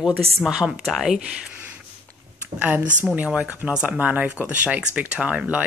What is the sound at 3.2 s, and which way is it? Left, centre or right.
Speech, right.